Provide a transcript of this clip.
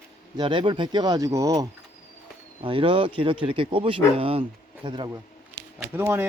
이제 랩을 벗겨 가지고 이렇게 이렇게 이렇게 꼽으시면 되더라고요. 자, 그동안에.